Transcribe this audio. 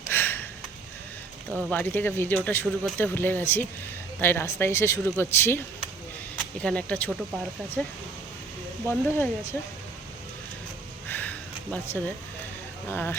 তো বাড়ি থেকে ভিডিওটা শুরু করতে ভুলে গেছি, তাই রাস্তায় এসে শুরু করছি। এখানে একটা ছোট পার্ক আছে, বন্ধ হয়ে গেছে বাচ্চাদের। আর।